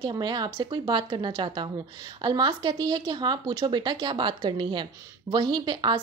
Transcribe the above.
कि मैं आपसे कोई बात करना चाहता हूँ। अलमास कहती है कि हाँ पूछो बेटा, क्या बात करनी है। वहीं पे।